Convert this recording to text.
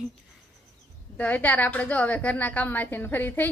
તો અત્યારે આપણે જો હવે ઘરના કામમાંથી ફરી થઈ.